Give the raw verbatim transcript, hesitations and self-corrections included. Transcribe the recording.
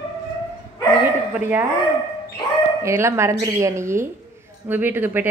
உங்கள் வீட்டுக்கு போறியா? என்னெல்லாம் மறந்துடுவியா நீ? உங்கள் வீட்டுக்கு போய்ட்டு.